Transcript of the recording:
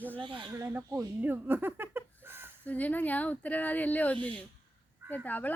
ഇവളെന്നെ കൊല്ലും. സുജന, ഞാൻ ഉത്തരവാദിയല്ലേ ഒന്നിനും കേട്ടോ. അവൾ.